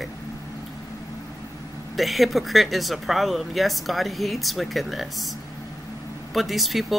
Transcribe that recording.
The hypocrite is a problem. Yes, God hates wickedness. But these people